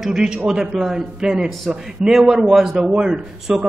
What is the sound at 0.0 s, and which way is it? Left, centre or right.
A man's voice, centre.